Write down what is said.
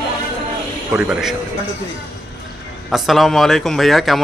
পরিবারের সাথে। আসসালামু আলাইকুম ভাইয়া, কেমন?